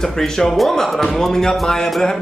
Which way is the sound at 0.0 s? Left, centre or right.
Centre.